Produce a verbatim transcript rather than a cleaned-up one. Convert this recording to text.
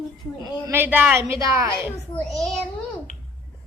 ถูเอง ไม่ได้ไม่ได้ หนูถูเอง